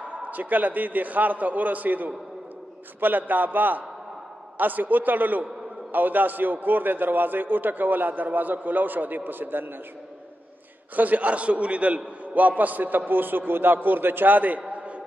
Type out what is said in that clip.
چې کله دې ښار ته ورسېدو، خپله دابه هسې وتړلو او داسې یو کور دی، دروازه یې وټکوله، دروازه کولاو شو، دې پسې دننه شو. ښځې هر څه ولیدل، واپس یې تپوس وکړو، دا کور د چا دی؟